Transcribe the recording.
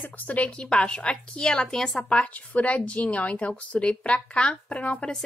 Eu costurei aqui embaixo. Aqui ela tem essa parte furadinha, ó, então eu costurei pra cá pra não aparecer.